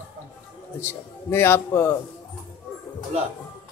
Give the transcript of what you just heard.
अच्छा, नहीं, आप।